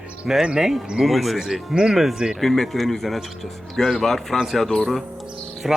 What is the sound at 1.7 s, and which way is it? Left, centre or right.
Speech, right.